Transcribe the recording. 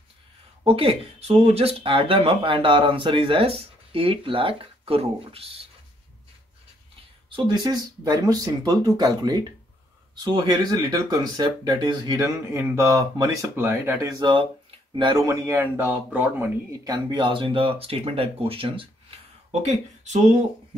Okay, so just add them up and our answer is as 8 lakh crores. So this is very much simple to calculate. So here is a little concept that is hidden in the money supply, that is narrow money and broad money. It can be asked in the statement type questions. Okay, so